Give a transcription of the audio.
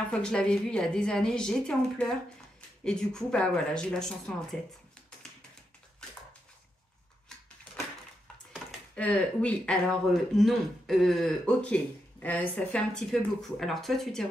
Fois que je l'avais vu il y a des années, j'étais en pleurs. Et du coup, bah voilà, j'ai la chanson en tête. Oui, alors non, ok, ça fait un petit peu beaucoup. Alors toi, tu t'es